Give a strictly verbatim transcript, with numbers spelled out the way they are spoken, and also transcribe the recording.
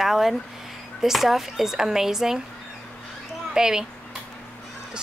Salad. This stuff is amazing. Baby.